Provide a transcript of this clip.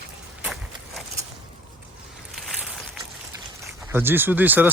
હજી સુધી સરસ.